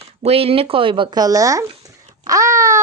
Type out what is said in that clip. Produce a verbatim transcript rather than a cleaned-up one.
Bu elini koy bakalım. Aa!